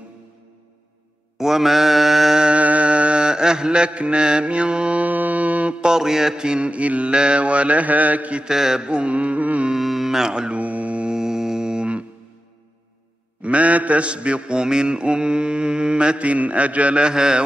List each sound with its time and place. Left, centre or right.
1.4 s mantra: centre
2.6 s music: right
3.3 s mantra: centre
5.0 s music: right
5.8 s mantra: centre; by 8.5 s right
8.5 s mantra: centre; by 9.7 s right
9.8 s speech: centre; by 10.6 s right
10.6 s mantra: right
11.1 s music: centre
13.4 s mantra: right
17.0 s mantra: centre